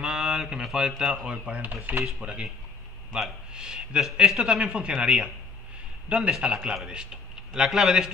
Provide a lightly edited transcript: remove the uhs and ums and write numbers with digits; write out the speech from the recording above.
Mal, que me falta, o el paréntesis por aquí. Vale. Entonces, esto también funcionaría. ¿Dónde está la clave de esto? La clave de esto